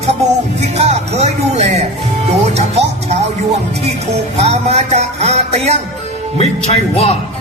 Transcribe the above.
ชบูรณ์ที่ข้าเคยดูแล โดยเฉพาะชาวยวงที่ถูกพามาจากหาเตียง มิใช่ว่า